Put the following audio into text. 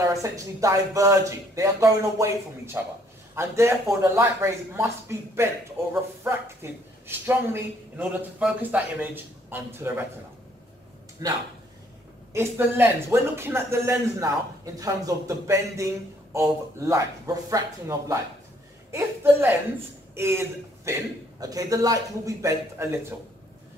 Are essentially diverging. They are going away from each other. And therefore the light rays must be bent or refracted strongly in order to focus that image onto the retina. Now, it's the lens. We're looking at the lens now in terms of the bending of light, refracting of light. If the lens is thin, okay, the light will be bent a little.